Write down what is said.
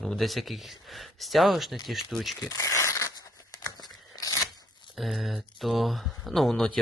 Десь яких стягуєш на ті штучки, то, ну, воно.